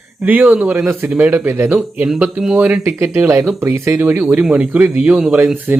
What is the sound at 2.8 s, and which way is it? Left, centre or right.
Speech, right.